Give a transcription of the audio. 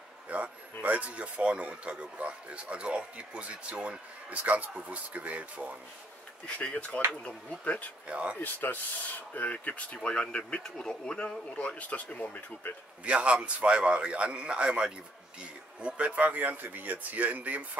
Ja, weil sie hier vorne untergebracht ist. Also auch die Position ist ganz bewusst gewählt worden. Ich stehe jetzt gerade unter dem Hubbett. Ja. Ist das, gibt es die Variante mit oder ohne oder ist das immer mit Hubbett? Wir haben zwei Varianten. Einmal die Hubbett-Variante, wie jetzt hier in dem Fall.